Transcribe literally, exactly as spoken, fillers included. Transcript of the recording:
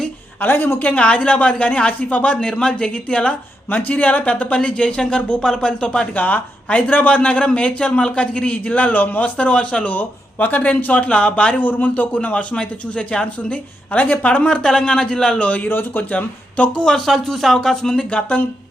అలాగే ముఖ్యంగా ఆదిలాబాద్ కానీ, ఆసిఫాబాద్, నిర్మల్, జగిత్యాల, మంచిర్యాల, పెద్దపల్లి, జయశంకర్, భూపాలపల్లితో పాటుగా హైదరాబాద్ నగరం, మేడ్చల్, మల్కాజ్గిరి ఈ జిల్లాల్లో మోస్తరు వర్షాలు ఒకటి రెండు చోట్ల భారీ ఉరుములతో కూడిన వర్షం అయితే చూసే ఛాన్స్ ఉంది. అలాగే పడమర తెలంగాణ జిల్లాల్లో ఈరోజు కొంచెం తక్కువ వర్షాలు చూసే అవకాశం ఉంది. గతం.